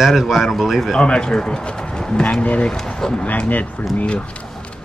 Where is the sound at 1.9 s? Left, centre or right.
Centre.